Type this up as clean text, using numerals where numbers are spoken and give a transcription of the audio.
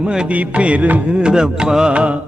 மதி பெருகுதப்பா.